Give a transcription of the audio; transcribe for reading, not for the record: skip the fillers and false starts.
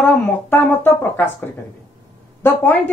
ମତାମତ ପ୍ରକାଶ କରିପାରିବେ। The point.